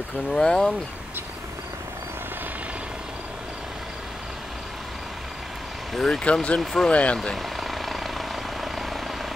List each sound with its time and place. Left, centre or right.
0.3 s speech: centre
5.9 s speech: centre
6.2 s speech: centre
6.6 s speech: centre
6.9 s speech: centre
7.6 s vehicle: centre